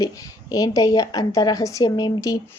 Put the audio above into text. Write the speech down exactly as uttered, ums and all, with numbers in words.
ఏంటయ్యా అంత రహస్యం ఏమిటి?